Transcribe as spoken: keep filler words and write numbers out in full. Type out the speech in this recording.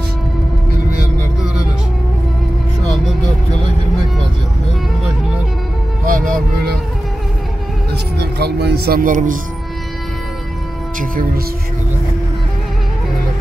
Bilmeyenler de öğrenir. Şu anda dört yola girmek vaziyetinde. Buradakiler hala böyle eskiden kalma insanlarımız, çekebilirsin şöyle. Böyle.